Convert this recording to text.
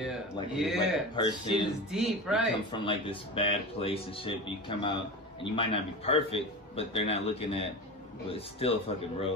Like a person. Shit is deep, right? You come from like this bad place and shit. You come out and you might not be perfect, but they're not looking at, but it's still a fucking rose.